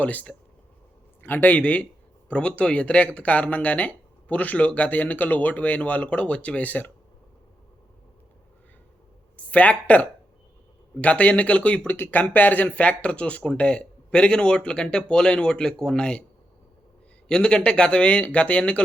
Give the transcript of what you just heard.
పోలిస్తే. అంటే ఇది ప్రభుత్వ వ్యతిరేకత కారణంగానే పురుషులు గత ఎన్నికల్లో ఓటు వేయని వాళ్ళు కూడా వచ్చి వేశారు. ఫ్యాక్టర్ గత ఎన్నికలకు ఇప్పటికి కంపారిజన్ ఫ్యాక్టర్ చూసుకుంటే పెరిగిన ఓట్ల కంటే పోలైన ఓట్లు ఎక్కువ ఉన్నాయి. ఎందుకంటే గత ఎన్నికల్లో.